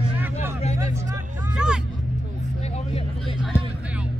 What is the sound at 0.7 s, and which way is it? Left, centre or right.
Hubbub, centre.